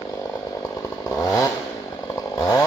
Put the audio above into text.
(no speech)